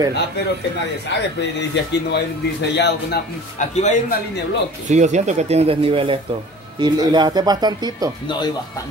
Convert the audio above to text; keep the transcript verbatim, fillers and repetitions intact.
Ah, pero que nadie sabe, pues dice aquí no va a ir un sellado, una, aquí va a ir una línea de bloque. Sí, yo siento que tiene un desnivel esto. ¿Y, y le hace bastantito? No, y bastante.